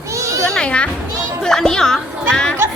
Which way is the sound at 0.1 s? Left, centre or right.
Right.